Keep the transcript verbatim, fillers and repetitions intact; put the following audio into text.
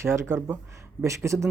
Share করব। বেশ কিছুদিন।